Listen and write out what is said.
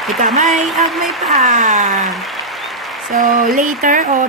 May kamay ag may paa. So, later, o.